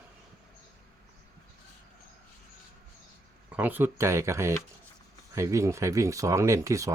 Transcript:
ของสุดใจก็ให้วิ่ง2เน้นที่